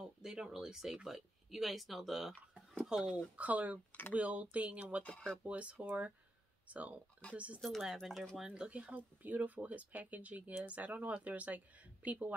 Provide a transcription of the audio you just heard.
They don't really say, but you guys know the whole color wheel thing and what the purple is for. So this is the lavender one. Look at how beautiful his packaging is. I don't know if there's like people.